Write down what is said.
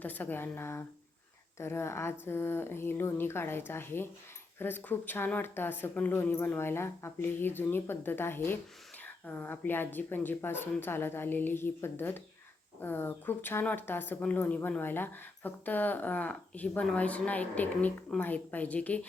सगळ्यांना. तर आज ही लोणी काढायचं आहे. खरंच खूप छान वाटतं असं पण लोणी बनवायला. आपली ही जुनी पद्धत आहे, आपली आजी पणजीपासून चालत आलेली ही पद्धत. खूप छान वाटतं असं पण लोणी बनवायला. फक्त ही बनवायची ना एक टेक्निक माहीत पाहिजे की.